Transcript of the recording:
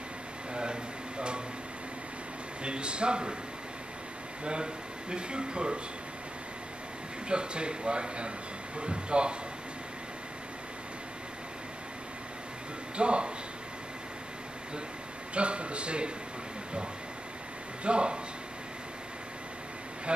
And the discovery that if you just take white canvas and put a dot on it, the dot, just for the sake of putting a dot on, the dot